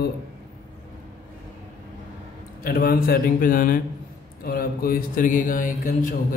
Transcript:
Advance setting पे जाना है और आपको इस तरीके का आइकन शो।